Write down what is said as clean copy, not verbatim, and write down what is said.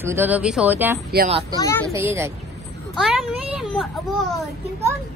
तो भी सोते हैं, ये हम आपसे नीचे सही है। और हमने वो किसको?